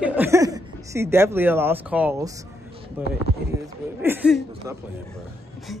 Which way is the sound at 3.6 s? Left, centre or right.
Centre.